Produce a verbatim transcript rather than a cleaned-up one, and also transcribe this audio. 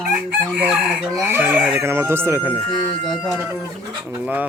শাহিন ভাই এখানে করলাম। শাহিন ভাই এখানে, আমার দোস্তর এখানে। জয়পাহাড়ে করেছি। আল্লাহ।